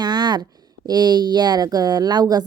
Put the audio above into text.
আর এই ইয়ার লাউ গাছ।